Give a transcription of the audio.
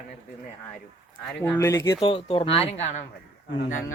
കാണരുതെന്ന് ആരും ഉള്ളിലേക്ക് തുറന്ന് ആരും കാണാൻ പാടില്ല.